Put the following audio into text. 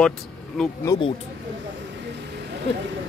But look, no boat.